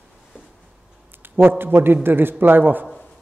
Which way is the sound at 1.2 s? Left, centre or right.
Right.